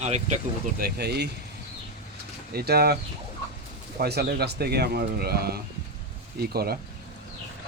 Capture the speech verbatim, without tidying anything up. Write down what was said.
আরেকটা কবুতর দেখাই, এটা ফয়সালের কাছ থেকে আমার ই করা।